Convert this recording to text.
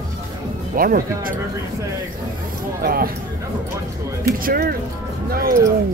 One more picture. Picture? No.